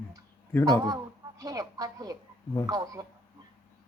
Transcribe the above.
ที่มันออก พระเทพ พระเทพ 90